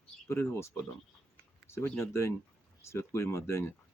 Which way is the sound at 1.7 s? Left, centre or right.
Left.